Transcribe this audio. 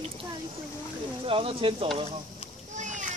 这好像都牵走了哈。对呀。